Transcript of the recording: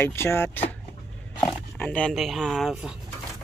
Jet, and then they have.